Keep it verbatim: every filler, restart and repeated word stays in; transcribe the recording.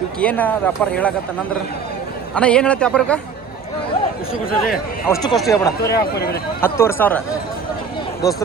ಇವಕ್ಕೆ ಏನು ವ್ಯಾಪಾರ ಹೇಳಕತ್ತಾನಂದ್ರ ಅಣ್ಣ, ಏನು ಹೇಳತ್ತೆ ವ್ಯಾಪಾರಕ್ಕ? ಅಷ್ಟು ಕಷ್ಟು ಹೇಳ್ಬೇಡ. ಹತ್ತುವರೆ ಸಾವಿರ ದೋಸ್ತರು.